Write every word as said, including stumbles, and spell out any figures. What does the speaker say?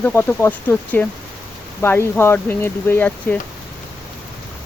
তো কত কষ্ট হচ্ছে, বাড়ি ঘর ভেঙে ডুবে যাচ্ছে।